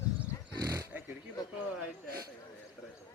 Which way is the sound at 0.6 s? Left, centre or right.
Right.